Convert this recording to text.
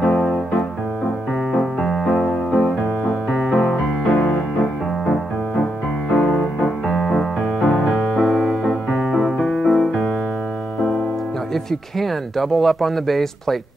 Now, if you can, double up on the bass, play